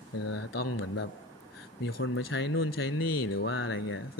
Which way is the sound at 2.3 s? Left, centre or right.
Left.